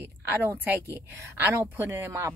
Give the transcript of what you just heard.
I don't take it. I don't put it in my